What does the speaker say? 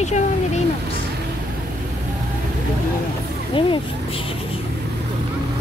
Picture mo ni Baymax. Baymax.